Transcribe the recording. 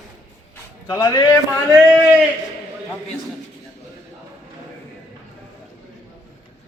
चला रे माने.